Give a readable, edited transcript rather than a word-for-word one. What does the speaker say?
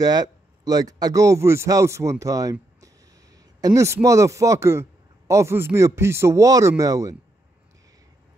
That. Like, I go over his house one time, and this motherfucker offers me a piece of watermelon.